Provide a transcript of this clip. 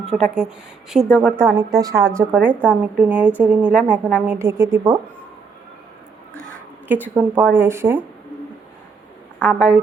মাংসটাকে সিদ্ধ করতে অনেকটা সাহায্য করে। তো আমি একটু নেড়ে চেড়ে নিলাম। এখন আমি ঢেকে দিব। কিছুক্ষণ পরে এসে আবার।